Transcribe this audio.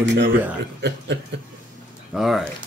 What do you got? All right.